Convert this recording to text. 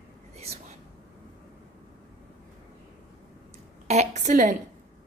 This one. Excellent.